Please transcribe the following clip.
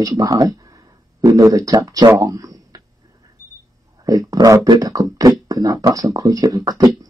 ច្បាស់ហើយ គឺនៅតែចាប់ចង ហើយប្រើពាក្យថាកំទេចគណបក្សសង្គ្រោះជាតិខ្ទេច។